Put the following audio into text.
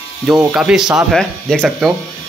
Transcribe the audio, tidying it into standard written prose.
जो काफ़ी साफ़ है, देख सकते हो।